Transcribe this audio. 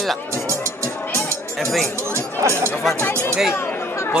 En fin, no falten, ¿ok?